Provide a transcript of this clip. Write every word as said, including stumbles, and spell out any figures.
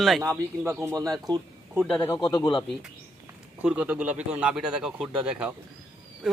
নাই। নাভি কিংবা কম্বল নাই। খুর খুরটা দেখাও কত গোলাপি, খুর কত গোলাপি, কোন নাভিটা দেখাও, খুরটা দেখাও।